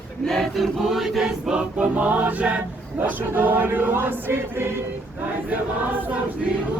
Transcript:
Не турбуйтесь, Бог поможе, вашу долю освітить, хай для вас завжди.